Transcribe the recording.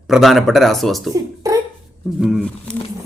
പ്രധാനപ്പെട്ട രാസവസ്തു? സിട്രിക്.